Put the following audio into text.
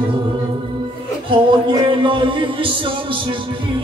寒夜裏霜雪。